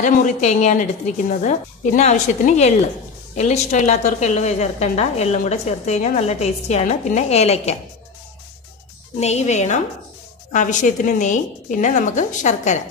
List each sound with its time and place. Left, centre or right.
0.0 s a woman's voice: left
9.2 s a woman's voice: left